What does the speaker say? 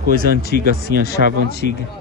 Coisa antiga assim, a chave antiga.